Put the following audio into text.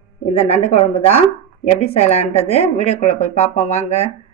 இந்த நண்டு குழம்பு தான். எப்படி செய்யலான்றது வீடியோக்குள்ளே போய் பார்ப்போம் வாங்க.